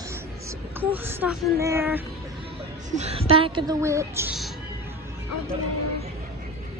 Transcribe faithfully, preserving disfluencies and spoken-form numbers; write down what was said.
Some cool stuff in there. Back of the witch. Over there.